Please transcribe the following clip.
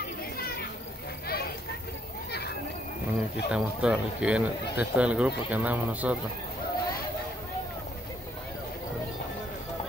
Aquí estamos todos, aquí viene, este es todo el grupo que andamos nosotros.